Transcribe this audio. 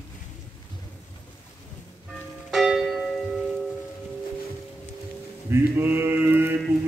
Binecuvântat.